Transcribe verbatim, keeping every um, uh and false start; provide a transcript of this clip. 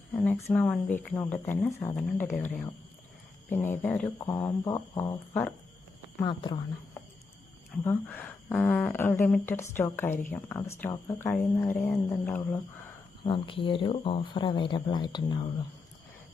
Maximum one വീക്കിനുള്ളിൽ തന്നെ സാധനം delivery ആവും. പിന്നെ ഇത് ഒരു കോംബോ ഓഫർ മാത്രമാണ്. അപ്പോൾ ലിമിറ്റഡ് സ്റ്റോക്കായിരിക്കും. അപ്പോൾ സ്റ്റോക്ക് കഴിയുന്നവരെ എന്തുണ്ടാവുള്ളൂ, നമുക്ക് ഈ ഒരു ഓഫർ അവൈലബിൾ ആയിട്ടുണ്ടാവുള്ളൂ.